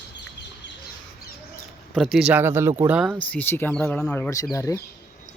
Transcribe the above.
ಪ್ರತಿ ಜಾಗದಲ್ಲೂ ಕೂಡ CC ಕ್ಯಾಮ್ರಾಗಳನ್ನು ಅಳವಡಿಸಿದ್ದಾರೆ.